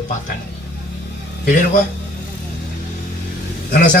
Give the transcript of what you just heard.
Patan. Kaya ba? Na sa